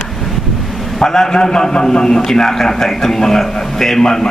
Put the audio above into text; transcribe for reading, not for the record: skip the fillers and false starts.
Palagi mo bang kinakanta itong mga temang